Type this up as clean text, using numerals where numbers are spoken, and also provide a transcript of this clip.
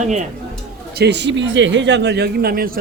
제12대 회장을 역임하면서.